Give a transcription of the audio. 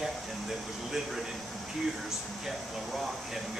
Captain that was literate in computers, and Captain LaRock had to go.